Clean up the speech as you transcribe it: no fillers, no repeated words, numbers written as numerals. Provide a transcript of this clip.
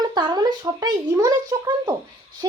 তার মানে সবটাই ইমনের চক্রান্ত। সে।